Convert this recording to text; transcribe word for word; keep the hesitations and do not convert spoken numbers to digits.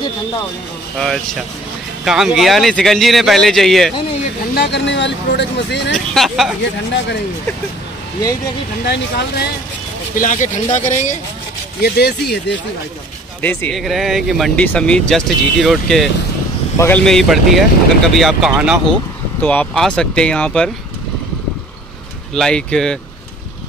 ठंडा हो जाएगा। अच्छा, काम किया नहीं, शिकंजी ने पहले चाहिए। नहीं नहीं, ये ठंडा करने वाली प्रोडक्ट मशीन है, ये ठंडा करेंगे। यही देखिए ठंडा ही निकाल रहे हैं, पिला के ठंडा करेंगे। ये देसी है, देसी भाई साहब, देसी। देख रहे हैं कि मंडी समिति just GT road के बगल में ही पड़ती है। अगर कभी आपका आना हो तो आप आ सकते हैं यहाँ पर। लाइक।